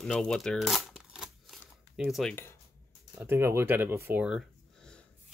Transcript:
Know what they're. I think it's like, I think I looked at it before.